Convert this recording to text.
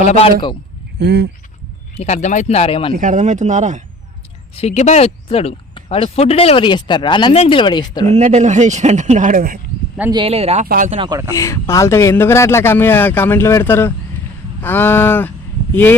పాడుకోవు. నీకు అర్థమవుతుందా ఏమన్నా? నీకు అర్థమవుతుందారా? స్విగ్గీ బాయ్ వస్తాడు, వాడు ఫుడ్ డెలివరీ చేస్తారు, నన్ను డెలివరీ చేస్తాడు. నిన్నే డెలివరీ చేసి అంటున్నాడు. నన్ను చేయలేదురా ఫాల్తు నా కొడక. వాళ్ళతో ఎందుకురా అట్లా కామెంట్లు పెడతారు? ఏ.